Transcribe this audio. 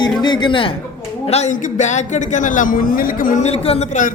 തിരിഞ്ഞ് നിൽക്കുന്നേ. എടാ, എനിക്ക് ബാക്ക് എടുക്കാനല്ല, മുന്നിലേക്ക് വന്ന്.